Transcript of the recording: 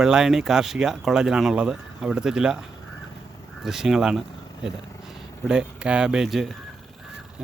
വെള്ളായണി കാർഷിക കോളേജിലാണുള്ളത്. അവിടുത്തെ ചില ദൃശ്യങ്ങളാണ് ഇത്. ഇവിടെ കാബേജ്,